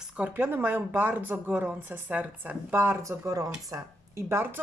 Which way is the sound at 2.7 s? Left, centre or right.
Right.